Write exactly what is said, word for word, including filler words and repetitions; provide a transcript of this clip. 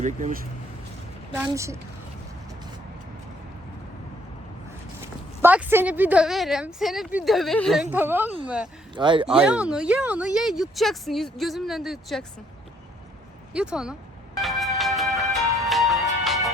Beklemiş. Ben bir şey... Bak seni bir döverim. Seni bir döverim, tamam mı? Ye Hayır, hayır. onu, ye onu, ye, yutacaksın. Yüz- Gözümün önünde yutacaksın. Yut onu.